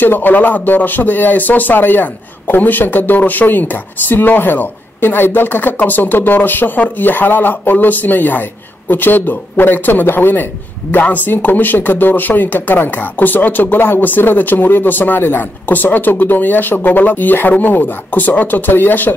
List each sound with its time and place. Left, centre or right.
0.0 s speech: left